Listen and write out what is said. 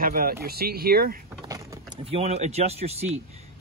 Have your seat here. If you want to adjust your seat,